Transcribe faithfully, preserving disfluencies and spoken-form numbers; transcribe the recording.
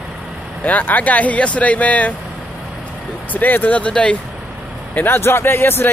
And I, I got here yesterday, man. Today is another day. And I dropped that yesterday.